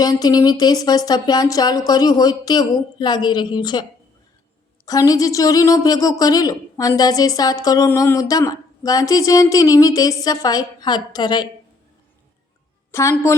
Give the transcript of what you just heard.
જયંતિ નિમિત્તે સ્વચ્છ અભિયાન ચાલુ કર્યું હોય તેવું લાગી રહ્યું છે. ખનીજ ચોરીનો ભેગો કરેલો અંદાજે 7 કરોડનો મુદ્દામાલ ગાંધી જયંતિ નિમિત્તે સફાઈ હાથ ધરાઈ. થાન.